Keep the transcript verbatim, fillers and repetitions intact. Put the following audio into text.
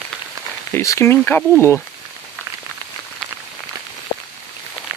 É isso que me encabulou.